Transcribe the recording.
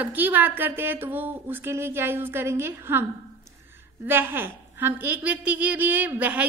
सबकी बात करते हैं तो वो उसके लिए क्या यूज करेंगे? हम। वह, हम एक व्यक्ति के लिए वह।